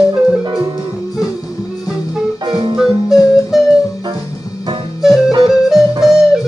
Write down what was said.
(no speech)